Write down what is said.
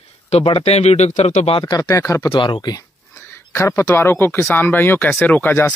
तो बढ़ते हैं वीडियो की तरफ, तो बात करते हैं खरपतवारों की। खरपतवारों को किसान भाइयों कैसे रोका जा